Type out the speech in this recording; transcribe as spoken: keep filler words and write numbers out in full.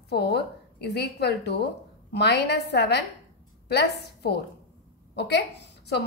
Four is equal to minus seven plus four. Okay. So.